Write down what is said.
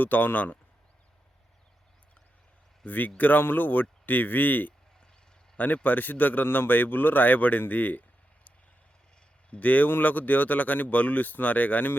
అడుగుతా ఉన్నాను. విగ్రహములు ఒట్టివి అని పరిశుద్ధ గ్రంథం బైబిల్లో రాయబడింది. దేవుళ్ళకు దేవతలకని బలులు ఇస్తున్నారే కానీ.